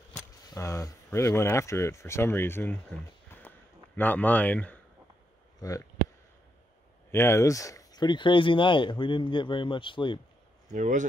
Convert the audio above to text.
Really went after it for some reason, and not mine. But yeah, it was a pretty crazy night. We didn't get very much sleep. There wasn't.